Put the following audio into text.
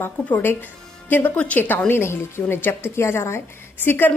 तंबाकू प्रोडक्ट जिन पर कोई चेतावनी नहीं लिखी उन्हें जब्त किया जा रहा है। सीकर।